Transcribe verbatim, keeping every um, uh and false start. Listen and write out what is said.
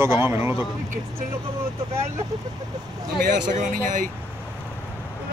Toca, mami, no lo toca. Que estoy loco por tocarlo. Mami, ya saca la niña de ahí.